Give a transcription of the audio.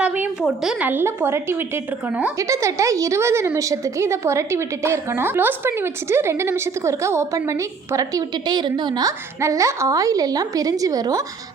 போட்டு நல்லா புரட்டி விட்டுட்டு இருக்கணும். கிட்டத்தட்ட 20 நிமிஷத்துக்கு இதை புரட்டி விட்டுட்டே இருக்கணும். க்ளோஸ் பண்ணி வச்சுட்டு 2 நிமிஷத்துக்கு ஒருக்கா ஓப்பன் பண்ணி புரட்டி விட்டுட்டே இருந்தோம்னா நல்லா ஆயில் எல்லாம் பிரிஞ்சு வரும்.